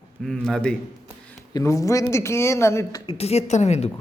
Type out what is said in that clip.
అది నువ్వెందుకే నన్ను ఇటు చేస్తాను ఎందుకు?